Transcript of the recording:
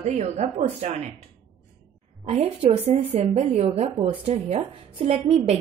The yoga poster on it. I have chosen a simple yoga poster here, so let me begin.